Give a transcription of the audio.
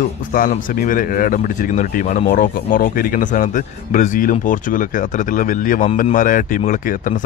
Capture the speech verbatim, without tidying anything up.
സ്ഥാനം സെമി വരെ ഇടം പിടിച്ചിരിക്കുന്ന ഒരു ടീമാണ് മൊറോക്കോ. മൊറോക്കോ ഇരിക്കേണ്ട സ്ഥാനത്ത് ബ്രസീലും പോർച്ചുഗലൊക്കെ അത്തരത്തിലുള്ള വലിയ വമ്പന്മാരായ ടീമുകളൊക്കെ എത്തേണ്ട.